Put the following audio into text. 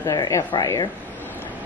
Air fryer.